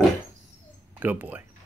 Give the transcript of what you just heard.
Good boy.